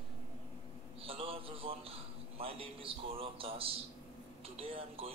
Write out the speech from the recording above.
Hello everyone, my name is Gaurav Das. Today I am going